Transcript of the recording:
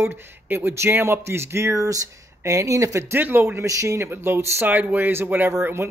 It would jam up these gears, and even if it did load the machine, it would load sideways or whatever. It wouldn't